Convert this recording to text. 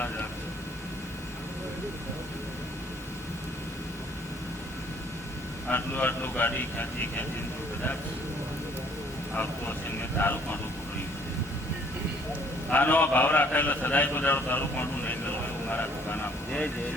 રાખજો. આટલું આટલું ગાડી ખેંચી ખેંચીને જો કદાચ આવતો હશે, મેં તારું કાંટું પકડ્યું છે. આનો ભાવ રાખેલો સદાય કોઈ દાડો તારું કાંટું નહીં મેળવું એવું મારા ગોગાના. જય જય.